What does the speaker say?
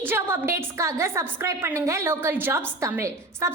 Job அப்டேட்ஸ்க்காக subscribe பண்ணுங்க local jobs Tamil.